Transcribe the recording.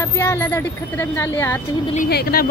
ᱯᱮᱭᱟ, ᱟᱞᱮ ᱫᱚ ᱟᱹᱰᱤ ᱠᱷᱟᱛᱨᱟ ᱢᱮᱱᱟᱜ ᱞᱮᱭᱟ᱾ ᱟᱨ ᱛᱮᱦᱮᱧ ᱫᱚᱞᱤᱧ ᱦᱮᱡ ᱠᱟᱱᱟ᱾